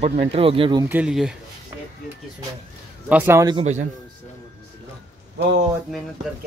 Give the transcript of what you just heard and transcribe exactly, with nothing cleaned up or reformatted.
में एंटर हो गया रूम के लिए। अस्सलाम वालेकुम भाईजान। बहुत मेहनत करके।